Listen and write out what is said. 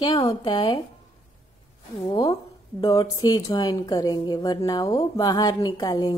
क्या होता है, वो डॉट्स ही ज्वाइन करेंगे, वरना वो बाहर निकालेंगे।